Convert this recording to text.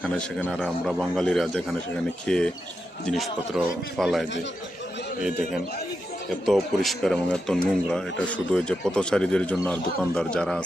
যেখানে সেখানে, আর আমরা বাঙালিরা যেখানে সেখানে খেয়ে জিনিসপত্র ফালায় দিই। এই দেখেন এত পরিষ্কার এবং এত নোংরা। এটা শুধু এই যে পথচারীদের জন্য আর দোকানদার যারা।